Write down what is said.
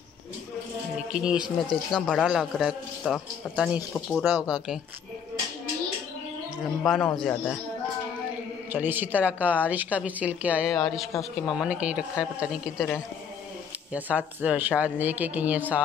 लेकिन ये इसमें तो इतना बड़ा लग रहा है कुर्ता, पता नहीं इसको पूरा होगा कि लंबा ना हो ज़्यादा। चलिए इसी तरह का आरिश का भी सिल के आया है। आरिश का उसके मामा ने कहीं रखा है, पता नहीं किधर है, या साथ शायद लेके गई है साथ।